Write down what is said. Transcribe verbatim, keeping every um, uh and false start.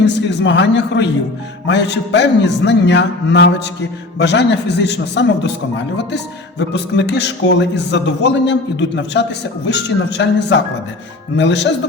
Змаганнях роїв, маючи певні знання, навички, бажання фізично самовдосконалюватись, випускники школи із задоволенням ідуть навчатися у вищі навчальні заклади, не лише здобувати